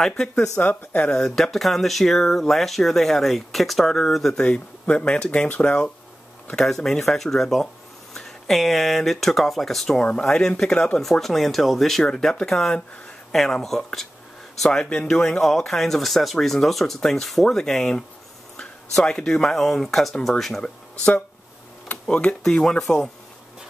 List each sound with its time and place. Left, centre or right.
0.6 s speech: left
1.1 s speech: centre
6.5 s speech: centre
10.0 s speech: centre
22.0 s speech: centre